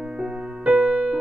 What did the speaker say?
(no speech)